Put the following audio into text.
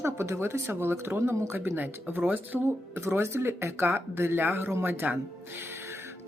Подивитися в електронному кабінеті в розділі ЕК для громадян.